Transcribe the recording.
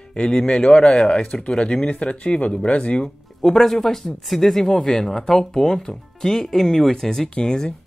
Ele melhora a estrutura administrativa do Brasil. O Brasil vai se desenvolvendo a tal ponto que em 1815